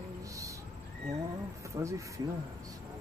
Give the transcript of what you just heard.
Warm, fuzzy feelings.